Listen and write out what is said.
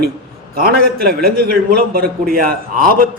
கானகத்தில் விலங்குகள் மூலம் வரக்கூடிய ஆபத்து.